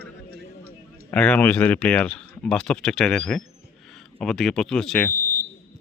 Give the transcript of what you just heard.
11 নম্বর player বাস্তব টেক্সটাইলের হয়ে, অপরদিকে প্রস্তুত হচ্ছে।